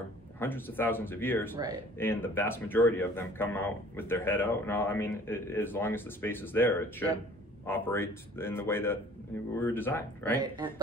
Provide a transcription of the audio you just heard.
hundreds of thousands of years, right? And the vast majority of them come out with their head out. And all, I mean, as long as the space is there, it should operate in the way that we were designed, right?